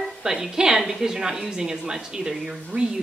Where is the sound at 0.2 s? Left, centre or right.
Centre.